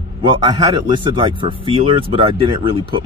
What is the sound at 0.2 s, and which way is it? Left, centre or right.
A man's voice, centre.